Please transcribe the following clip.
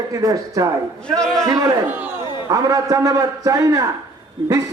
একটি দেশ চাই। কি বলেন? আমরা চাঁদাবাজ চাই না।